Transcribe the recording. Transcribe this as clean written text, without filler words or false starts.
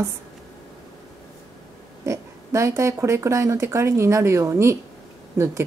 で、だいたいこれくらいのテカリになるように塗って。